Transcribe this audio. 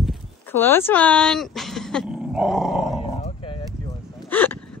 Close one. Okay, that's yours.